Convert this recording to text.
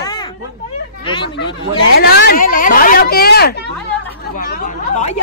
Lẹ lên, bỏ vô kia. Bỏ vô.